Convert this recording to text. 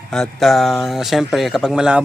At syempre kapag malabo